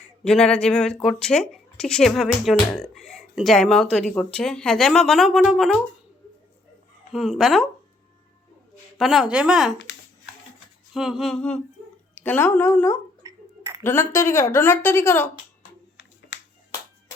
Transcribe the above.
জোনারা যেভাবে করছে ঠিক সেভাবেই জাইমাও তৈরি করছে। হ্যাঁ জাইমা, বানাও বানাও বানাও। বানাও বানাও জাইমা। হুম হুম হুম, নাও নাও নাও, ডোনাট তৈরি করো, ডোনাট তৈরি করো।